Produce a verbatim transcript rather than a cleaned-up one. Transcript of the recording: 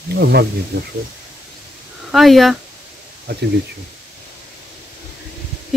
Ну, в Магнит зашел. А я? А тебе что?